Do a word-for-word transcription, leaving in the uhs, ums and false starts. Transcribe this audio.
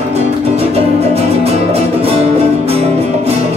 (no speech)